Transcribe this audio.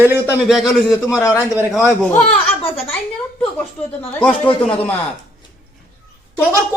এলে তো আমি ব্যাগে লইছি যে তোমার আর আনতে পারে খাওয়াইবো। হ্যাঁ আব্বা জান, আইনের একটু কষ্ট হইতো না। কষ্ট হইতো না তোমার। তোর।